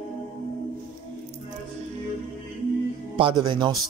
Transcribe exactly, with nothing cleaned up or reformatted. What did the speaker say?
Padre nostro.